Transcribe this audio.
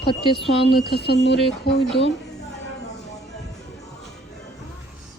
Patates soğanlı kasanın oraya koydum.